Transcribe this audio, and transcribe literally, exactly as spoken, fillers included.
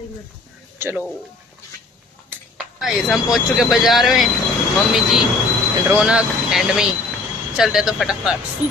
चलो गाइस, हम पहुंच चुके बाजार में, mummy ji, Raunak and मी। चलते तो फटाफट।